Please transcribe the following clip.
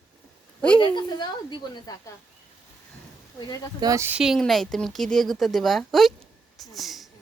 ওইটার কাছে যাও, দিব না টাকা। ওইটার কাছে। তোমার শিং নাই, তুমি কি দিয়ে গুঁতো দেবা? ওই।